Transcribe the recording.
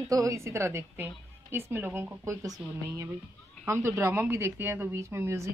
तो इसी तरह देखते हैं, इसमें लोगों का कोई कसूर नहीं है भाई। हम तो ड्रामा भी देखते हैं तो बीच में म्यूज़िक।